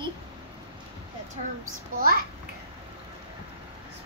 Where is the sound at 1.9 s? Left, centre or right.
Right.